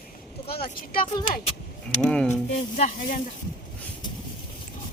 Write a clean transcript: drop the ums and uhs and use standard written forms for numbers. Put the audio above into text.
तो का चिट्टा टाकलं काय? हम्म. जा, जा, जा.